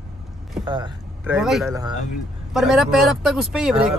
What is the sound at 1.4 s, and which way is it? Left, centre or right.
A man's voice, centre.